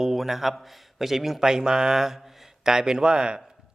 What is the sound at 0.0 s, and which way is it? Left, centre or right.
A man's voice, centre.